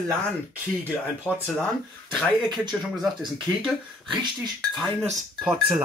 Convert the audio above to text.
Porzellankegel, ein Porzellan-Dreieck, hätte ich ja schon gesagt, ist ein Kegel, richtig feines Porzellan.